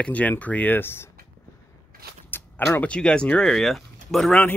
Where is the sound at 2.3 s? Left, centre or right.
Left.